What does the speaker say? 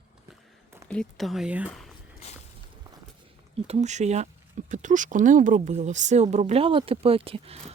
Літає. Ну, тому що я петрушку не обробила. Все обробляла тепеки.